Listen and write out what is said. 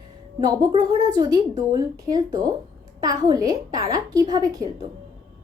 নবগ্রহরা যদি দোল খেলতো তাহলে তারা কিভাবে খেলতো?